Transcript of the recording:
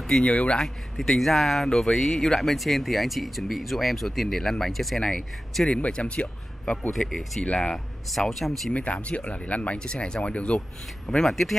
Kỳ nhiều ưu đãi thì tính ra đối với ưu đãi bên trên thì anh chị chuẩn bị giúp em số tiền để lăn bánh chiếc xe này chưa đến 700 triệu, và cụ thể chỉ là 698 triệu là để lăn bánh chiếc xe này ra ngoài đường rồi. Còn phiên bản tiếp theo.